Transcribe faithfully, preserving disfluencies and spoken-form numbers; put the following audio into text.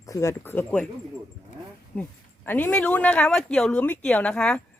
เครือเครือกล้วย นี่อันนี้ไม่รู้นะคะ ว่าเกี่ยวหรือไม่เกี่ยวนะคะ